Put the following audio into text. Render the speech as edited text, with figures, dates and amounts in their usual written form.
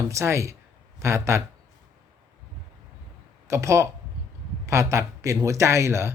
ำไส้ผ่าตัด กระเพาะ ผ่าตัดเปลี่ยนหัวใจเหรอ?